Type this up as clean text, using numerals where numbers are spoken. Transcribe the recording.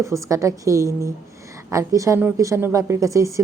ফুচকাটা খেয়েই নি। আর কিষানুর বাপের কাছে।